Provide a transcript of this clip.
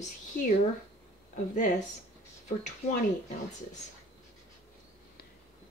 Here of this for 20 ounces.